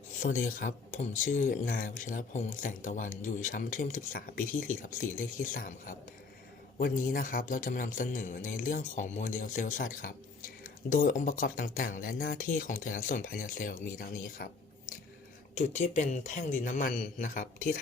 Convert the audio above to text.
สวัสดีครับ ผมชื่อนายวชิรพงษ์แสงตะวัน อยู่ชั้นมัธยมศึกษาปีที่4/4เลขที่ 3 ครับ วันนี้นะครับเราจะมานำเสนอในเรื่องของโมเดลเซลล์สัตว์ครับ โดยองค์ประกอบต่างๆ และหน้าที่ของแต่ละส่วนภายในเซลล์มีดังนี้ครับ จุดที่เป็นแท่งดินน้ำมันนะครับที่